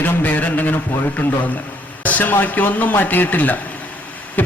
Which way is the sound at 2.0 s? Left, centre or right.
Left.